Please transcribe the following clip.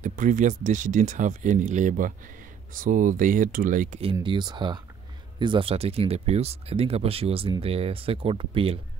The previous day she didn't have any labor, so they had to like induce her. This is after taking the pills. I think hapa she was in the second pill.